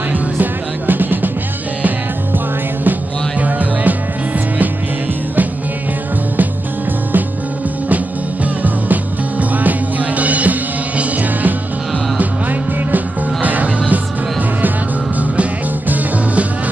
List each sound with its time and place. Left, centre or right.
0.1 s music: right
2.3 s music: right
8.6 s music: right
12.9 s music: right